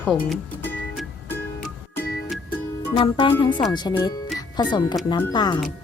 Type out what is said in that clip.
ผง นำแป้งทั้งสองชนิด ผสมกับน้ำเปล่า